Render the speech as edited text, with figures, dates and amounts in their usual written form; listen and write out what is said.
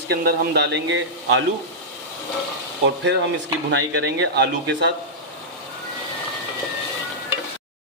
इसके अंदर हम डालेंगे आलू और फिर हम इसकी भुनाई करेंगे आलू के साथ।